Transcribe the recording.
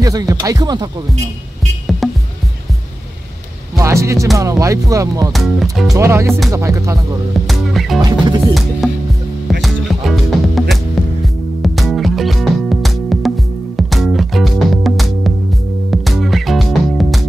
계속 이제 바이크만 탔거든요. 뭐 아시겠지만 와이프가 뭐 좋아라 하겠습니다, 바이크 타는 거를. 와이프들이. 가시죠. 아, 네. 네.